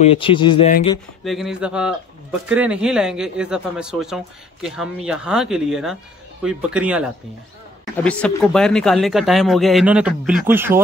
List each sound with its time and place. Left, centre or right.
0.0 s speech: centre
1.2 s speech: centre